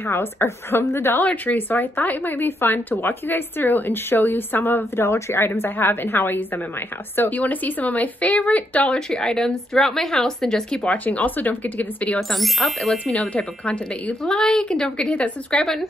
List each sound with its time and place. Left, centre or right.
0.0 s speech: left
1.2 s speech: left
9.1 s a woman's voice: centre
10.9 s speech: left
12.2 s speech: centre
12.9 s speech: left
14.2 s a woman's voice: centre
15.6 s speech: centre